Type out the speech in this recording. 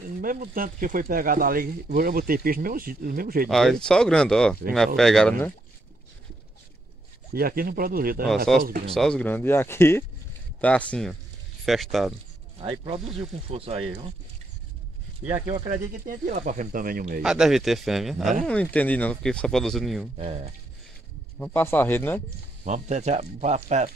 No mesmo tanto que foi pegado ali, eu botei peixe do mesmo jeito. Aí só o grande, ó. Como é pegada, né? E aqui não produziu, tá? Ó, só os grandes. E aqui tá assim, ó. Festado. Aí produziu com força aí, viu? E aqui eu acredito que tem tilápia fêmea também no meio. Ah, deve ter fêmea. Né? Eu não entendi não, porque só produziu nenhum. É. Vamos passar a rede, né? Vamos tentar.